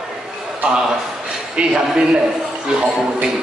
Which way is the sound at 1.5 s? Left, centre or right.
Centre.